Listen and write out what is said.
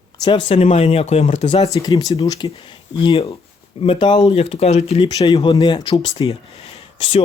Це все не має ніякої амортизації, крім сідушки. І метал, як то кажуть, ліпше його не чупсти. Все.